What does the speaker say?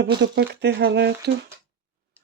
Буду пекти галету.